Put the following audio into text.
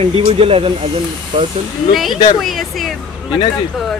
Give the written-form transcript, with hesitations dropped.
Individual as an person? नहीं, कोई ऐसे मतलब।